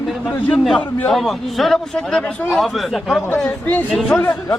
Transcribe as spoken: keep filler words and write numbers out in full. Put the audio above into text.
Dinle. Diyorum ya. Tamam. Söyle bu şekilde bir söyle. Abi. Binsin söyle. Ya.